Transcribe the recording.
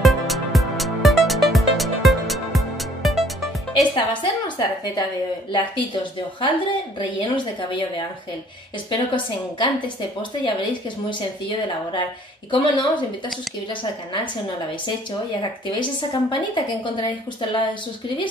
Esta va a ser nuestra receta de lacitos de hojaldre rellenos de cabello de ángel. Espero que os encante este postre, ya veréis que es muy sencillo de elaborar. Y como no, os invito a suscribiros al canal si aún no lo habéis hecho y a que activéis esa campanita que encontraréis justo al lado de suscribirse.